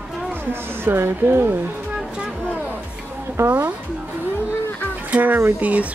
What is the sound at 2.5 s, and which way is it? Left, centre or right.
Music, right.